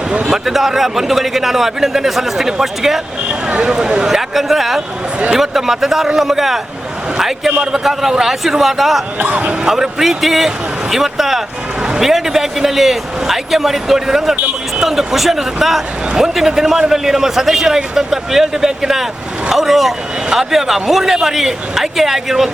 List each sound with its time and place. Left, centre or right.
0.1 s speech: centre
0.4 s a man's voice: centre
9.1 s speech: right
9.6 s a man's voice: centre